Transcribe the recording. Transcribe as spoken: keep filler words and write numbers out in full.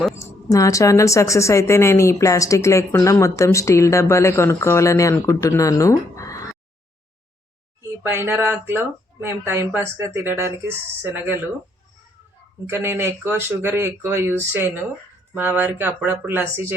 నా channel success అయితే నేను ఈ ప్లాస్టిక్ లేకుండా మొత్తం స్టీల్ డబ్బాలే కొనుక్కోవాలని అనుకుంటున్నాను. ఈ పైన రాక్లో మేము టైంపాస్గా తినడానికి శనగలు. ఇంకా నేను ఎక్కువ షుగర్ ఎక్కువ యూజ్ చేయను. మా వారికి అప్పుడప్పుడు లస్సీ.